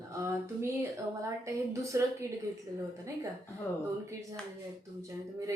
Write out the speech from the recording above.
तुम्ही मला वाटतं हे दुसरं किट घेतलेलं होतं नाही का? हो. दोन किट झालेले आहेत तुमच्या आणि तुम्ही.